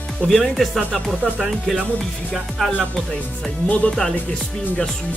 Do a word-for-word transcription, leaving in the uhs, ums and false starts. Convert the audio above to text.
Ovviamente è stata apportata anche la modifica alla potenza, in modo tale che spinga sui